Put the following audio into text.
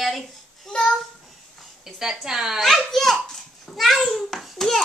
Daddy? No. It's that time. Not yet. Not yet.